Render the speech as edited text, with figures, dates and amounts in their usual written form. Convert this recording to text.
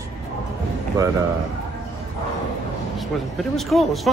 But just wasn't. But it was cool. It was fun.